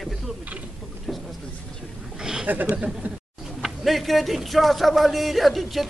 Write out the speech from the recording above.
Pe Domnul, că păcătuiesc astăzi. Necredincioasa Valeria, din ce